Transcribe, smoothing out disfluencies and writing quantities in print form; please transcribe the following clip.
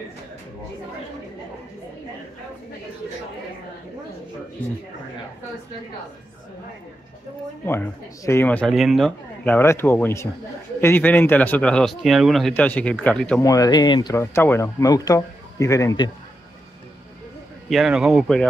Bueno, seguimos saliendo. La verdad estuvo buenísima. Es diferente a las otras dos. Tiene algunos detalles que el carrito mueve adentro. Está bueno, me gustó. Diferente. Y ahora nos vamos para